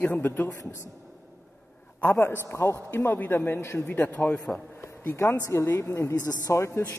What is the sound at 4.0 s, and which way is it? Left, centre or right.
Speech, left.